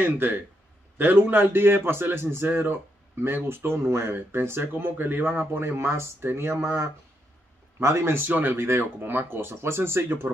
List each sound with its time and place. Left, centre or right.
0.0 s a man's voice: right